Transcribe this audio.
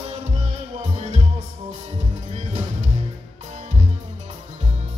Le ruego a mi Dios no se olvide de mí.